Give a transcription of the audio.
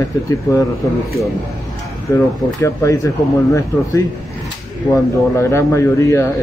Este tipo de resoluciones. Pero ¿por qué a países como el nuestro sí, cuando la gran mayoría